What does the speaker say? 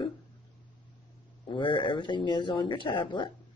where everything is on your tablet.